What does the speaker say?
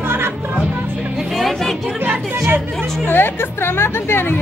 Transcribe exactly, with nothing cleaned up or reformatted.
Girmedi içeri. Evet, kıstıramadım beni.